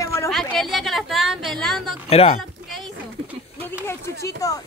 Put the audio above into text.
Aquel día que la estaban velando, ¿qué hizo? Le dije, Chuchito,